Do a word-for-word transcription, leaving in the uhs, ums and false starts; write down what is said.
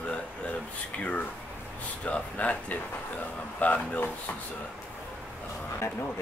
That, that obscure stuff. Not that uh, Bob Mills is a uh, Not know.